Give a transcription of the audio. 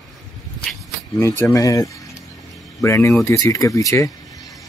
नीचे में ब्रांडिंग होती है सीट के पीछे।